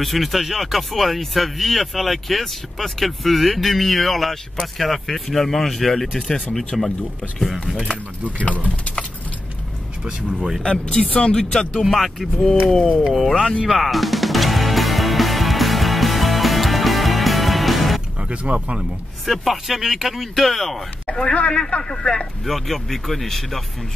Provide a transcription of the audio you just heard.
Sur une stagiaire à Carrefour, elle a mis sa vie à faire la caisse, je sais pas ce qu'elle faisait. Une demi-heure là, je sais pas ce qu'elle a fait. Finalement, je vais aller tester un sandwich à McDo parce que là j'ai le McDo qui est là-bas. Je sais pas si vous le voyez. Un petit sandwich à tomate les bros. Là on y va là. Alors qu'est-ce qu'on va prendre bon? C'est parti American Winter. Bonjour, un instant s'il vous plaît. Burger bacon et cheddar fondu.